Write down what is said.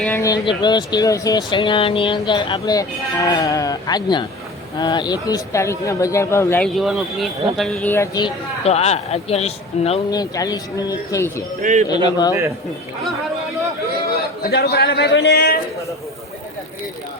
સૈણાની અંદર પ્રવેશ કર્યો છે. સૈણાની અંદર આપણે આજના 21 તારીખના બજાર ભાવ લાઈવ જોવાનો પ્રયત્ન કરી રહ્યા છીએ. તો આ અત્યારે 9:40 થઈ છે, એનો ભાવ 1000 રૂપિયા હાલે ભાઈ કોઈને.